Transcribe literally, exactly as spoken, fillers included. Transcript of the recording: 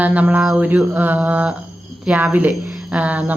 നമ്മൾ ആ ഒരു രാവിലെ.